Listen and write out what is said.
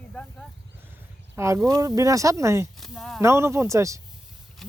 আগুর বিনা সাত নাই না 49।